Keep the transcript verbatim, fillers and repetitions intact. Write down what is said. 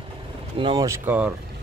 নমস্কার।